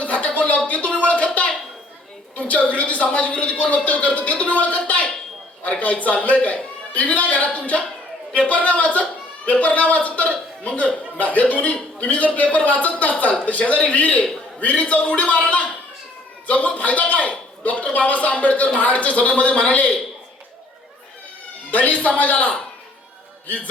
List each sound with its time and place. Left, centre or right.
0.0 s a sound: left
2.3 s a man's voice: left
21.7 s a man's voice: left